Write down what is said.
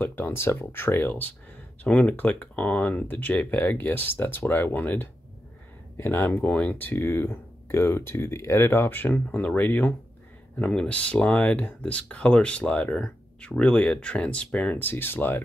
Clicked on several trails. So I'm going to click on the JPEG. Yes, that's what I wanted. And I'm going to go to the edit option on the radial, and I'm going to slide this color slider. It's really a transparency slider.